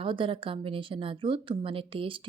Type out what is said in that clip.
ಯಾವ್ದರ ಕಾಂಬಿನೇಷನ್ ಆದರೂ ತುಂಬಾ ಟೇಸ್ಟಿ.